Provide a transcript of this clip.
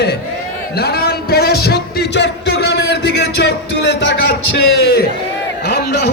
নানান পরশক্তি চট্টগ্রামের দিকে চোখ তুলে তাকাচ্ছে। আমরা।